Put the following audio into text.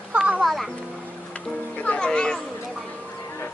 พ่อว่าล่ะ พ่อมาให้หนูได้ไหม